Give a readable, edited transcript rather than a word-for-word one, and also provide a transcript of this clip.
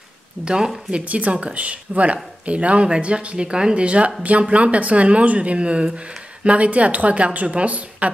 dans les petites encoches. Voilà. Et là, on va dire qu'il est quand même déjà bien plein. Personnellement, je vais m'arrêter à 3 quarts, je pense.